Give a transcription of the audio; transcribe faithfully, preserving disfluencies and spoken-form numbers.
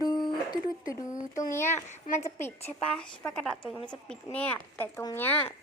ดูดูดูดูตรงเนี้ยมันจะปิดใช่ปะใช่ปะกระดาษตรงนี้มันจะปิดแนบแต่ตรงเนี้ย